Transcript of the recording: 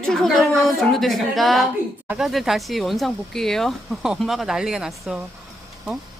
소동은 종료됐습니다. 아가들 다시 원상 복귀해요. 엄마가 난리가 났어. 어?